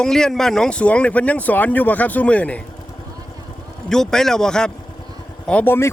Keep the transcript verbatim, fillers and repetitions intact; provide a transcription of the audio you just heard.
รงเรียนบ้านหนองสวงนี่เพิ่นยังสอนอยู่บ่ครับซุมื้อนี่ อยู่ไปแล้วบ่ครับ อ๋อบ่มี